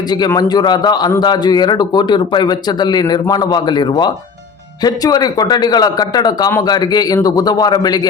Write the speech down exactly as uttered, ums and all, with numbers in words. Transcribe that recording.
ಕಾಲೇಜಿಗೆ ಮಂಜೂರಾದ ಅಂದಾಜು ಎರಡು ಕೋಟಿ ರೂಪಾಯಿ ವೆಚ್ಚದಲ್ಲಿ ನಿರ್ಮಾಣವಾಗಲಿರುವ ಹೆಚ್ಚುವರಿ ಕೊಠಡಿಗಳ ಕಟ್ಟಡ ಕಾಮಗಾರಿಗೆ ಇಂದು ಬುಧವಾರ ಬೆಳಿಗ್ಗೆ.